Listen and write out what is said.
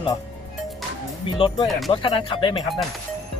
เหรอ มีรถด้วยเหรอรถคันนั้นขับได้ไหมครับนั่น